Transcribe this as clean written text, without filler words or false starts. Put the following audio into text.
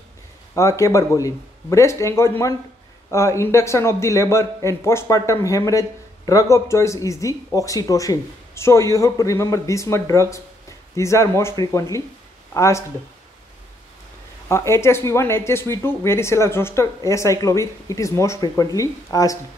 Cabergoline. Breast engorgement, induction of the labor and postpartum hemorrhage, drug of choice is the oxytocin. So you have to remember these much drugs. These are most frequently asked. HSV1, HSV2, varicella zoster, acyclovir, it is most frequently asked.